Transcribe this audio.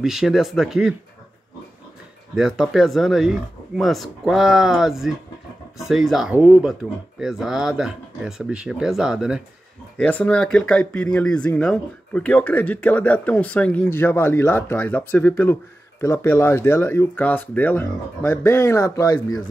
Bichinha dessa daqui deve tá pesando aí umas quase 6 arroba, turma. Pesada. Essa bichinha é pesada, né? Essa não é aquele caipirinha lisinho, não, porque eu acredito que ela deve ter um sanguinho de javali lá atrás. Dá pra você ver pela pelagem dela e o casco dela, mas bem lá atrás mesmo.